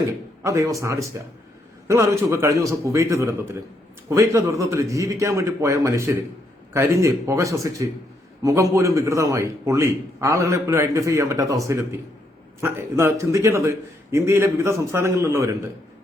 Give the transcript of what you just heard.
ആ ദൈവം സാഡിസ്റ്റാ. നിങ്ങൾ ആലോചിച്ച് നോക്കുക, കഴിഞ്ഞ ദിവസം കുവൈറ്റ് ദുരന്തത്തിലെ ജീവിക്കാൻ വേണ്ടി പോയ മനുഷ്യർ കരിഞ്ഞ് പുക ശ്വസിച്ച് മുഖം പോലും വികൃതമായി പൊള്ളി ആളുകളെ പോലും ഐഡന്റിഫൈ ചെയ്യാൻ പറ്റാത്ത അവസ്ഥയിലെത്തി. ഇന്ന് ചിന്തിക്കേണ്ടത്, ഇന്ത്യയിലെ വിവിധ സംസ്ഥാനങ്ങളിലുള്ളവരുണ്ട്.